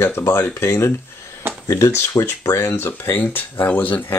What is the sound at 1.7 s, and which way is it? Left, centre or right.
Speech, left.